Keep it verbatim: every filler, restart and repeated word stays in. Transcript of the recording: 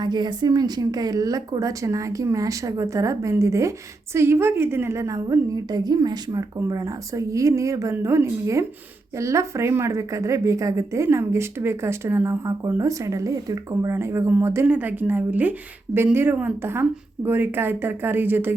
ಹಾಗೆ ಹಸಿಮೆಣಸಿನ್ಕಾಯಿ ಎಲ್ಲ ಕೂಡ ಚೆನ್ನಾಗಿ ಮ್ಯಾಶ್ ಆಗೋ ಥರ ಬೆಂದಿದೆ. ಸೊ ಇವಾಗ ಇದನ್ನೆಲ್ಲ ನಾವು ನೀಟಾಗಿ ಮ್ಯಾಶ್ ಮಾಡ್ಕೊಂಬಿಡೋಣ. ಸೊ ಈ ನೀರು ಬಂದು ನಿಮಗೆ ಎಲ್ಲ ಫ್ರೈ ಮಾಡಬೇಕಾದ್ರೆ ಬೇಕಾಗುತ್ತೆ. ನಮ್ಗೆ ಎಷ್ಟು ಬೇಕೋ ಅಷ್ಟನ್ನು ನಾವು ಹಾಕ್ಕೊಂಡು ಸೈಡಲ್ಲಿ ಎತ್ತಿಟ್ಕೊಂಬಿಡೋಣ. ಇವಾಗ ಮೊದಲನೇದಾಗಿ ನಾವಿಲ್ಲಿ ಬೆಂದಿರುವಂತಹ ಗೋರಿಕಾಯಿ ತರಕಾರಿ ಜೊತೆಗೆ.